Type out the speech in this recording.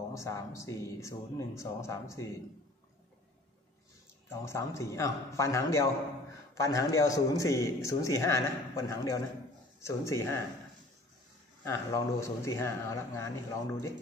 3 4 0 1 2 3 4 2 3 4อ้าวฟันหางเดียว ฟันหางเดียว0 4 0 4 5นะฟันหางเดียวนะ0 4 5อ่ะลองดู0 4 5เอาละงานนี้ลองดูดิ